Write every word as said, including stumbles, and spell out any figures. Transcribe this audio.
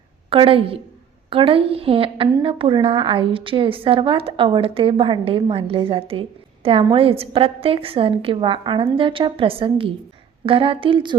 कढई. कढई हे अन्नपूर्णा आईचे सर्वात आवडते भांडे मानले जाते. त्यामुळेच प्रत्येक सण किंवा आनंदाच्या प्रसंगी घरातील.